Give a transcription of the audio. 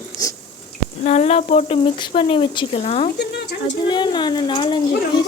நல்லா போட்டு மிக்ஸ் பண்ணி வச்சுக்கலாம். அதுலேயும் நான் நாலஞ்சு பீஸ்.